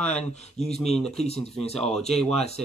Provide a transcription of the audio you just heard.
And use me in the police interview and say, oh, JY said.